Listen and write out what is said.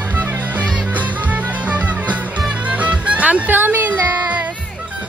I'm filming this.